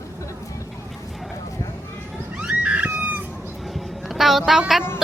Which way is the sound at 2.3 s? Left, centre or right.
Centre.